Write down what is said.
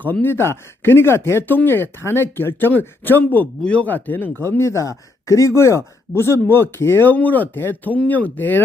겁니다. 그러니까 대통령의 탄핵 결정은 전부 무효가 되는 겁니다. 그리고요, 무슨 뭐 계엄으로 대통령